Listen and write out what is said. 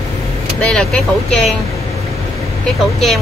Đây là cái khẩu trang. Cái khẩu trang.